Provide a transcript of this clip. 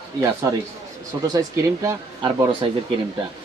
Sorry, ছোটো size ক্রিমটা আর বড় সাইজের ক্রিমটা।